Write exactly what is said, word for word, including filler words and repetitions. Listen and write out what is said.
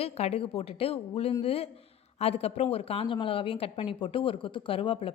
கடுகு போட்டுட்டு உளுந்து, அதுக்கப்புறம் ஒரு காஞ்ச மிளகாவையும் கட் பண்ணி போட்டு ஒரு கொத்து கருவேப்பிலை.